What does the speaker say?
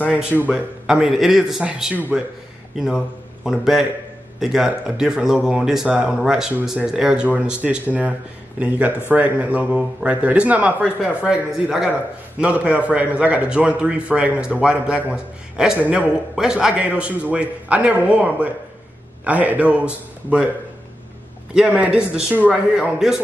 Same shoe, but I mean, it is the same shoe, but you know, on the back, they got a different logo on this side. On the right shoe, it says Air Jordan stitched in there. And then you got the Fragment logo right there. This is not my first pair of Fragments either. I got another pair of Fragments. I got the Jordan 3 Fragments, the white and black ones. I actually never, well, actually I gave those shoes away. I never wore them, but I had those. But yeah, man, this is the shoe right here. On this